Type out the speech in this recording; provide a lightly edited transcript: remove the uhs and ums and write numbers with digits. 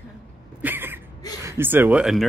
You said what? A nerd?